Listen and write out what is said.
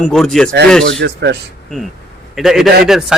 Gorgeous fresh. Gorgeous fresh. এটার।